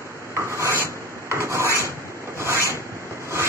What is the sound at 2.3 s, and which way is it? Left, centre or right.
Zipper, right.